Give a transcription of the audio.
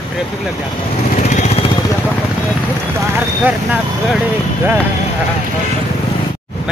Traffic लग जाता है। अभी अपन को ट्रैफिक पार करना पड़ेगा।